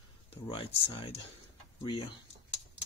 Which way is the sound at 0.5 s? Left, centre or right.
Left.